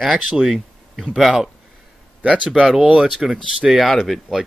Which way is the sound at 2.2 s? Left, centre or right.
Right.